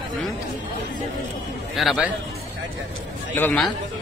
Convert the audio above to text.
ఏరా బాయ్, ఎట్లా పోదమ్మా?